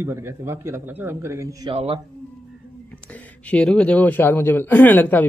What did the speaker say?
बन गए थे। बाकी अल्लाह ताला करम करेगा इंशाअल्लाह। शेरू जब वो शायद मुझे लगता।